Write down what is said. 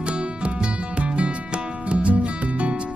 (no speech)